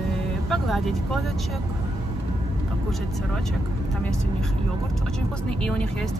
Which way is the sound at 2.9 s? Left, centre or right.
Centre.